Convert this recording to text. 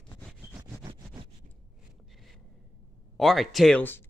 Alright, Tails.